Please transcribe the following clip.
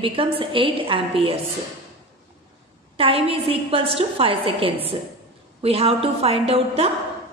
Becomes 8 amperes. Time is equals to 5 seconds. We have to find out the